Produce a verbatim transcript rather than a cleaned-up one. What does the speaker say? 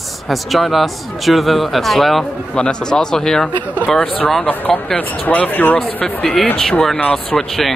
Has joined us, Judith as well. Vanessa's also here. First round of cocktails, twelve euros fifty each. We're now switching.